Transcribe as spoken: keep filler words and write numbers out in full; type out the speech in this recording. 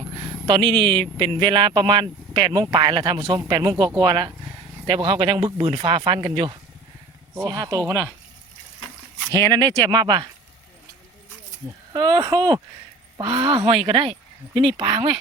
ตอนนี้นี่เป็นเวลาประมาณแปดโมงปลายแล้วท่านผู้ชมแปดโมงกว่าๆแล้ว แต่พวกเขาก็ยังบึกบืนฟ้าฟันกันอยู่ สี่ห้าโตพุ่นน่ะ แหนั่นได้เจ็บมากป่ะ โอ้โห ปลาหอยก็ได้นี่นี่ปลาไหม